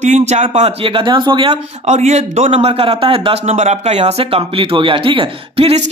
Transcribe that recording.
3, 4, 5 ये गद्यांश हो गया और ये 2 नंबर का रहता है, 10 नंबर आपका यहाँ से कंप्लीट हो गया, ठीक है। फिर इसके